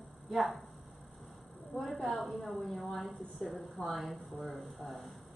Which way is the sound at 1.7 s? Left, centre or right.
Left.